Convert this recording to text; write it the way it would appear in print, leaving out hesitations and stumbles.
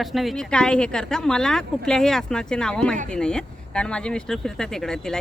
प्रश्न मी काय हे करता, मला कुठल्याही आसनाचे नावं माहिती नाही आहेत, कारण माझे मिस्टर फिरतात इकडे तिला.